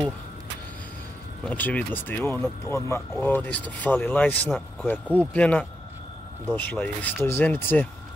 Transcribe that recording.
Znači, vidjeli ste i odmah ovdje isto fali lajsna koja je kupljena, došla je isto iz Zenice.